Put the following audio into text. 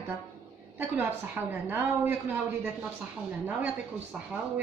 تاكلوها بصحة ولهنا وياكلوها وليداتنا بصحة ولهنا، ويعطيكم الصحة.